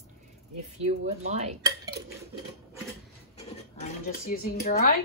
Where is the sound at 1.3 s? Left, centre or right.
Centre.